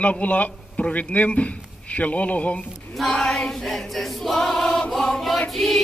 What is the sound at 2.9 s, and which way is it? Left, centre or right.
Choir, centre.